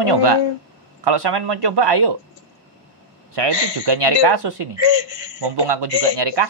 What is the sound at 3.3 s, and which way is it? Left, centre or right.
A man's voice, right.